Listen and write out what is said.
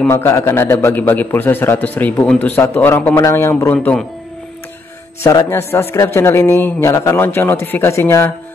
Maka akan ada bagi-bagi pulsa 100.000 untuk satu orang pemenang yang beruntung. Syaratnya subscribe channel ini, nyalakan lonceng notifikasinya,